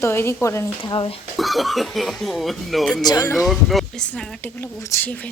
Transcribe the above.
তৈরি করে নিতে হবে। চলো বিছনাকাঠিগুলো গুছিয়ে ফেলি।